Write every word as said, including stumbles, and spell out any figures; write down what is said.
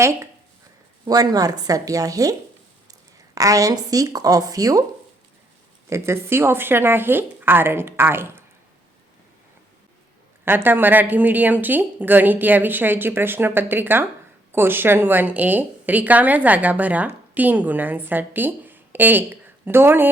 एक वन मार्क्ससाठी आहे. I am sick of you. त्याचं सी ऑप्शन आहे, आरंट I. आता मराठी मीडियमची गणित या विषयाची प्रश्नपत्रिका. क्वेश्चन वन ए, रिकाम्या जागा भरा, तीन गुणांसाठी. एक, दोन.